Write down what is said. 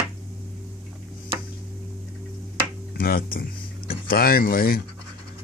Nothing. And finally,